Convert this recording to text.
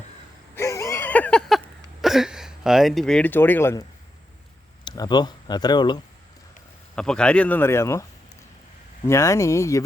Anti പേടിച്ചോടിക്കളഞ്ഞു. അപ്പോൾ അത്രേ ഉള്ളൂ. അപ്പോൾ കാര്യം എന്തെന്നറിയാമോ, ഞാൻ ഈ